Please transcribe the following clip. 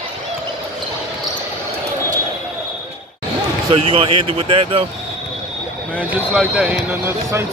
So you gonna end it with that though? Man, just like that, ain't nothing else to say.